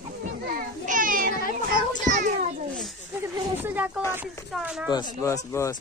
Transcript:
बस बस बस।